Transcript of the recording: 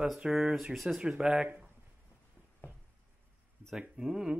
Busters, your sister's back. It's like,